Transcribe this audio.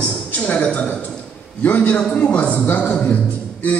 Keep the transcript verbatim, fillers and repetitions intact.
Cumi na gatandatu. Yongera kumubaza ubwa kabiri ati.